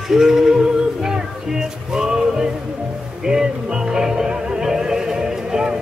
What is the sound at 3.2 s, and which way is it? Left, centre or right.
Music, centre.